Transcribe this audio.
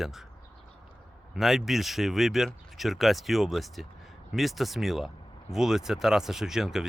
Найбільший вибір в Черкаській області. Місто Сміла, вулиця Тараса Шевченка.